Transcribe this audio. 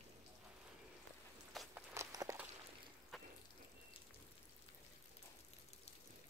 (no speech)